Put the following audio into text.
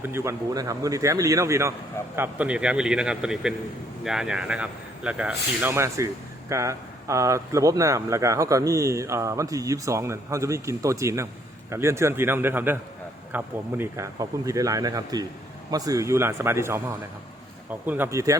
เป็นอยู่บันบูนะครับมือนี้แถมอีหลีเนาะพี่เนาะครับตัวนี้แถมอีหลีนะครับตัวนี้เป็นยาหยานะครับ แล้วก็พี่เรามาสื่อก็ ระบบน้ำแล้วก็เขาก็มีวันที่22นั่นเขาจะมีกินโตะจีนนะก็เลี่ยนเชิญพี่น้ำเด้อครับเด้อครับผมมื้อนี้ก็ขอบคุณพี่หลายๆนะครับ ที่มาสื่ออยู่ร้านสบายดีชอมเฮานะครับขอบคุณครับพี่แถม